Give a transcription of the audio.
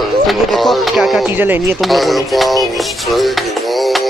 तो ये देखो क्या क्या चीज़ें लेनी है तुम लोगों ने।